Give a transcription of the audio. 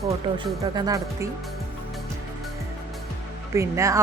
ഫോട്ടോഷൂട്ടൊക്കെ നടത്തി. പിന്നെ.